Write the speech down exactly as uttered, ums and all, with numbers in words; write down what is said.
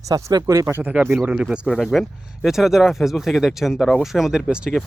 Subscribe করে পাশে থাকা বেল বাটনটি প্রেস করে রাখবেন। এছাড়া যারা ফেসবুক থেকে দেখছেন, তারা অবশ্যই আমাদের পেজটিকে।